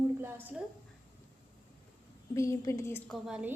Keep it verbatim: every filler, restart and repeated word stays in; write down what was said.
మూడు గ్లాసులు బియ్యం పిండి తీసుకోవాలి.